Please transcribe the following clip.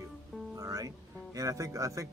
All right, and I think